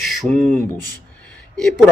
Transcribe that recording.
Chumbos. E por